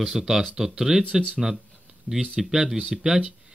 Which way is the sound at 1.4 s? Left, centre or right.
Centre.